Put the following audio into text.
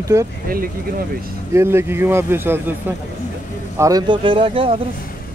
4 50 25. 50 25, aziz do'stlar. Orientir qayerda aka, adres?